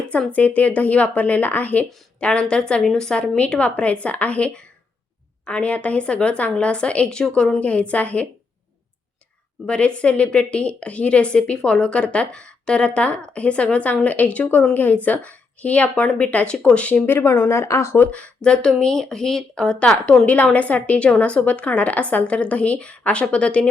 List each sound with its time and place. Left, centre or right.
0.3 s a woman's voice: left
9.6 s a woman's voice: centre; by 18.0 s left
18.0 s a woman's voice: centre
20.2 s speech: centre